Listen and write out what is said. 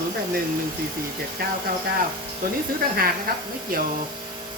0811447999 ตัวนี้ซื้อต่างหากนะครับ ไม่เกี่ยว